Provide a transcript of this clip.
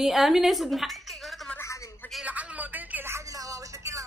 Ii aaminaysid maxaa? Mobilkayga horta ma la xadin. Haddii lacala mobilkay la xadi lahaa, waaba shakin lahaa.